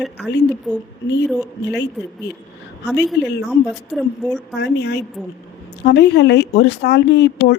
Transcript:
அழிந்து போம், நீரோ நிலைத்திருப்பீர். அவைகளெல்லாம் வஸ்திரம் போல் பழமையாய்ப் போம். அவைகளை ஒரு சால்வையைப் போல்.